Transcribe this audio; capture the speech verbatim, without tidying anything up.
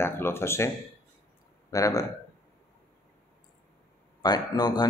દાખલો થશે, બરાબર? પાંચનો ઘન.